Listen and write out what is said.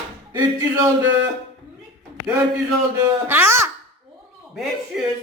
300 oldu. 400 oldu. Aa! 500.